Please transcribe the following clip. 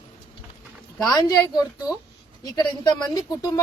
గాంజాయి కొడుతూ ఇక్కడ ఇంతమంది కుటుంబ.